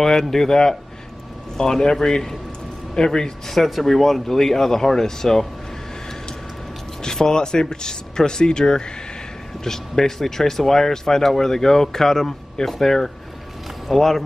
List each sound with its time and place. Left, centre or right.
0.0 s speech: centre
3.5 s speech: centre
7.0 s speech: centre